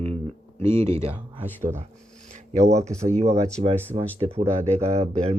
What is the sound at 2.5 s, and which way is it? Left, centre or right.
Speech, right.